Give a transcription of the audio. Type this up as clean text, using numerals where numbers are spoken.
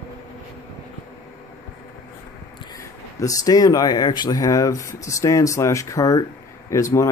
The stand I actually have, it's a stand slash cart, is one